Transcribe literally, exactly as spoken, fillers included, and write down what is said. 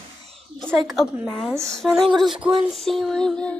It's like a mess when I go to school and see my.